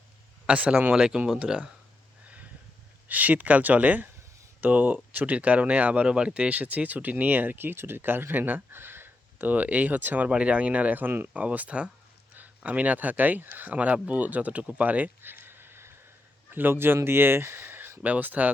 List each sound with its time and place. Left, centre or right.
0.4 s speech: right
2.2 s a sound: right
3.1 s speech: right
10.2 s speech: right
11.3 s speech: right
18.0 s speech: right